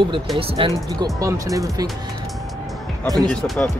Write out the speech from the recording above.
Over the place, and you got bumps and everything. I think it's the perfect.